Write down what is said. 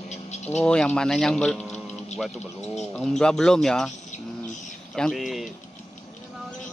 Oh, yang mana yang belum? Dua itu belum. Yang dua belum ya. Yang Tapi.